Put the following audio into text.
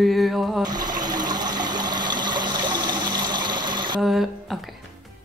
Okay.